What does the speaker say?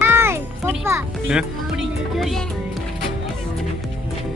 પપ્પા. હે? જોડે.